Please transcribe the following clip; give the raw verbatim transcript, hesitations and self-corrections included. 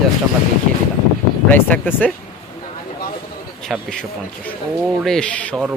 Just আমরা দেখিয়ে দিলাম। প্রাইস থাকতেছে ছাব্বিশশো পঞ্চাশ। ওরে সর্ব।